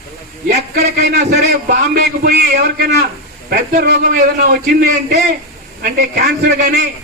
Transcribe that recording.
ఎక్కడికైనా సరే బాంబేకి పోయి ఎవరికైనా పెద్ద రోగం ఏదైనా వచ్చింది అంటే క్యాన్సర్ కానీ.